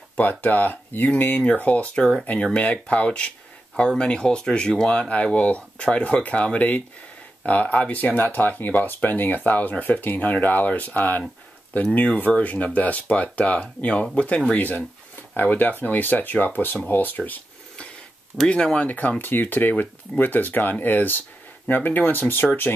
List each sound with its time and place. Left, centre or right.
0.2 s speech: left